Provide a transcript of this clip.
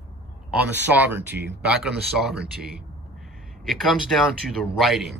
On the sovereignty, back on the sovereignty, it comes down to the writing.